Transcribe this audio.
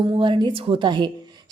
सोमवारणीच होत आहे.